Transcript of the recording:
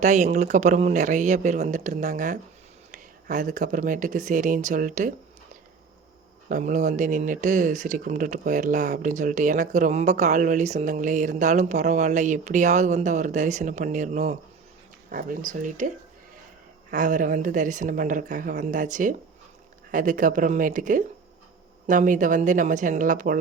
எங்களுக்கு அப்புறமும் நிறைய பேர் வந்துட்டு இருந்தாங்க. அதுக்கப்புறமேட்டுக்கு சரின்னு சொல்லிட்டு நம்மளும் வந்து நின்றுட்டு சரி கும்பிட்டுட்டு போயிடலாம் அப்படின்னு சொல்லிட்டு, எனக்கு ரொம்ப கால் வலி சொந்தங்களே, இருந்தாலும் பரவாயில்ல எப்படியாவது வந்து அவர் தரிசனம் பண்ணிடணும் அப்படின்னு சொல்லிட்டு அவரை வந்து தரிசனம் பண்ணுறதுக்காக வந்தாச்சு. அதுக்கப்புறமேட்டுக்கு நம்ம இதை வந்து நம்ம சேனலில் போடலாம்.